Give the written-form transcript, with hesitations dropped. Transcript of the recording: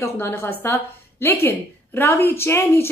खुदा न खास्ता, लेकिन रावी चैन ही।